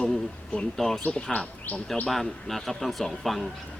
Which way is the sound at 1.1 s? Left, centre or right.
Left.